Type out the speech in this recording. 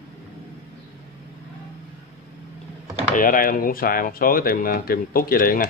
Thì ở đây em cũng xài một số cái kìm tuốt dây điện nè.